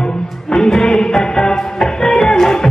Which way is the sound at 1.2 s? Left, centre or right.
Left.